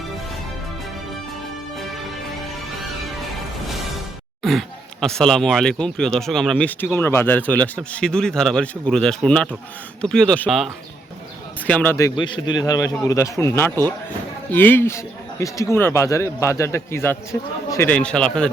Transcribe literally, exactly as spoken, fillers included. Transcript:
আসসালামু আলাইকুম প্রিয় দর্শক, আমরা মিষ্টি কুমড়ার বাজারে চলে আসলাম সিদুলি ধারাবাহিক গুরুদাসপুর নাটোর। তো প্রিয় দর্শক, আজকে আমরা দেখব এই সিদুলি ধারাবাহিক গুরুদাসপুর নাটোর এই মিষ্টি কুমড়ার বাজারে বাজারটা কি যাচ্ছে সেটা ইনশাল্লাহ আপনাদের।